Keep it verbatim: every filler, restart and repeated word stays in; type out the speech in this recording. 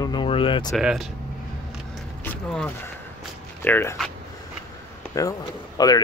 Don't know where that's at. Is it on? There it is. No? Oh, there it is.